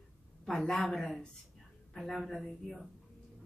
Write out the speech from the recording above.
Palabra del Señor, palabra de Dios.